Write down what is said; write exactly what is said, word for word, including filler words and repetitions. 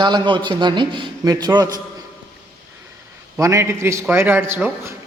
విశాలంగా వచ్చిందండి. మీరు చూడవచ్చు, one eighty three square యార్డ్స్లో.